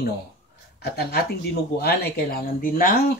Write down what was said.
At ang ating dinuguan ay kailangan din ng